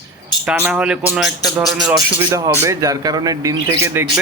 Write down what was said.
তা না হলে কোনো একটা ধরনের অসুবিধা হবে, যার কারণে ডিম থেকে দেখবেন।